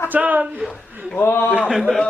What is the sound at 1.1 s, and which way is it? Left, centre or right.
Speech, left.